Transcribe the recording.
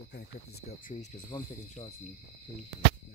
What kind of cryptids go up trees? Because if I'm taking shots in the trees.